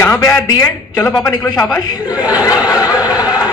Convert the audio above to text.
यहाँ पे आया दी एंड, चलो पापा निकलो शाबाश।